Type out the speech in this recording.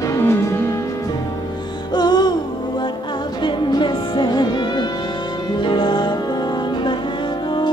Ooh, what I've been missing. Love a man.